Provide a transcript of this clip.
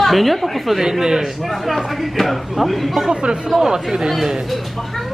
매뉴얼 포커스 돼 있네. 어? 포커스를 수동으로 맞추게 돼 있네.